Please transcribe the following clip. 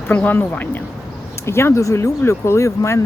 Планування. Я дуже люблю, коли в мене.